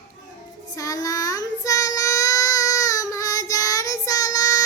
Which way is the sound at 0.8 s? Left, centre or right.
Left.